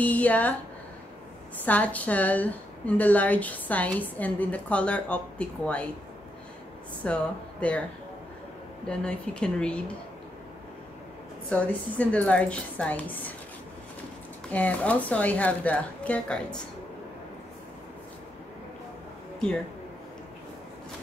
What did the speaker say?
Satchel in the large size and in the color optic white. So there. Don't know if you can read. So this is in the large size. And also I have the care cards here.